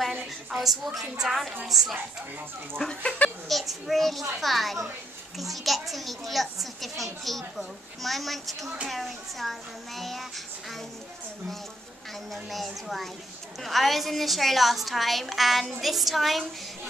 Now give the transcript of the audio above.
When I was walking down and I slipped. It's really fun because you get to meet lots of different people. My Munchkin parents are the mayor and the mayor's wife. I was in the show last time, and this time